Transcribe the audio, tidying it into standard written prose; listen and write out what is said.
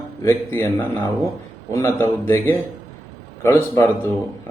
ವ್ಯಕ್ತಿಯನ್ನು ನಾವು ಉನ್ನತ ಹುದ್ದೆಗೆ ಕಳಿಸ್ಬಾರ್ದು.